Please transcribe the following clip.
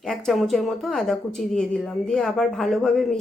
1 চামচের মতো আদা কুচি দিয়ে দিলাম। দিয়ে আবার ভালোভাবে।